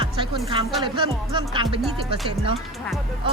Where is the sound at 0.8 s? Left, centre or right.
Centre.